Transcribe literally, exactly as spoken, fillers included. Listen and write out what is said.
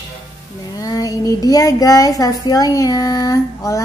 Nah, ini dia guys hasilnya. Olah.